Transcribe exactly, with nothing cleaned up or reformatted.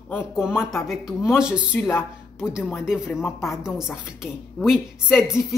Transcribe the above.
On commente avec tout. Moi, je suis là pour demander vraiment pardon aux Africains. Oui, c'est difficile.